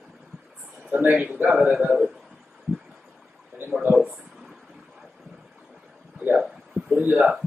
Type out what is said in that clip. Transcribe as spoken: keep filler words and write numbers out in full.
சந்தேகங்கள் இருக்கா? வேற ஏதாவது? Any more doubts? ஐயா, புரிஞ்சுதா?